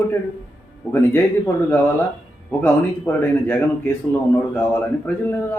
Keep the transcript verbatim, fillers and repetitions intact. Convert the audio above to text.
కొట్టాడు. ఒక నిజాయితీ పరుడు కావాలా, ఒక అవినీతి పరుడైన జగన్ కేసుల్లో ఉన్నోడు కావాలని ప్రజలు.